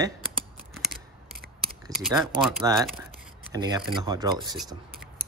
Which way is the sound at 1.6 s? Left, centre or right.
Centre.